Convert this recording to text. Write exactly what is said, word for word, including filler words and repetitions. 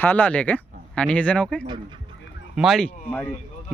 हा लाल आहे का? आणि ह्याचं नाव काय? माळी. माळी.